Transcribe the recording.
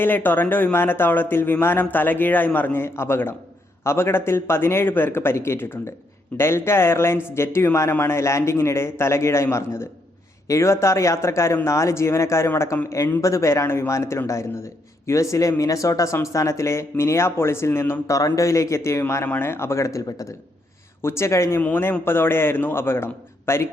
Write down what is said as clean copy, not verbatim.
Toronto വിമാനത്താവളത്തിൽ വിമാനം തലകീഴായി മറിഞ്ഞ് അപകടം. അപകടത്തിൽ 17 പേർക്ക് പരിക്കേറ്റിട്ടുണ്ട്. Delta airlines jet വിമാനമാണ് ലാൻഡിങ്ങിനിടെ തലകീഴായി മറിഞ്ഞത്. 76 യാത്രക്കാരും 4 ജീവനക്കാരുമടക്കം 80 പേരാണ് വിമാനത്തിലുണ്ടായിരുന്നത്. യുഎസിലെ മിനസോട്ട സംസ്ഥാനത്തിലെ മിനിയാപോളിസിൽ നിന്നും ടൊറന്റോയിലേക്ക് എത്തിയ വിമാനമാണ് അപകടത്തിൽപ്പെട്ടത്. ഉച്ചകഴിഞ്ഞ് 3:30ഓടെയായിരുന്നു അപകടം.